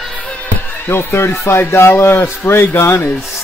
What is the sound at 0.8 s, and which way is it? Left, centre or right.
A man's voice, left.